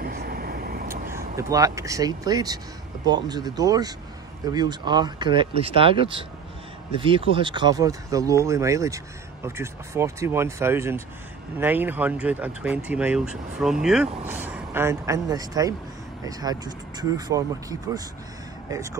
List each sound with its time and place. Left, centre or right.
0.0 s vehicle: right
1.1 s speech: centre